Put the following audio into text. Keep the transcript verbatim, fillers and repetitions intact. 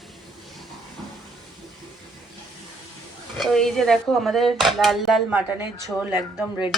তো এই যে দেখো আমাদের লাল লাল মাটনের ঝোল একদম রেডি।